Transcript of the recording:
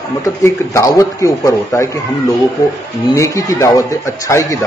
मतलब एक दावत के ऊपर होता है कि हम लोगों को नेकी की दावत दें, अच्छाई की।